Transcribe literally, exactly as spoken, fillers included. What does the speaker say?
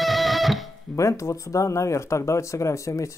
Bend вот сюда наверх. Так, давайте сыграем все вместе.